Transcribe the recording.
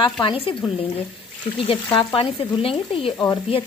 साफ पानी से धुल लेंगे, क्योंकि जब साफ पानी से धुल लेंगे तो ये और भी।